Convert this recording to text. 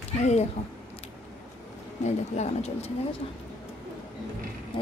এই দেখো, এই দেখো লাগানো চলছে, দেখেছো?